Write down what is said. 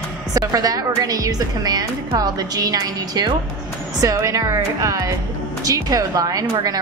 So for that, we're going to use a command called the G92. So in our G-code line, we're going to